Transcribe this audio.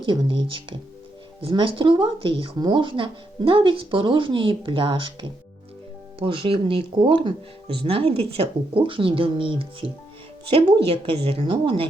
Годівнички. Змайструвати їх можна навіть з порожньої пляшки. Поживний корм знайдеться у кожній домівці. Це будь-яке зерно,